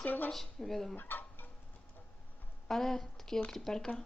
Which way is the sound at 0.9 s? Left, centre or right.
Left.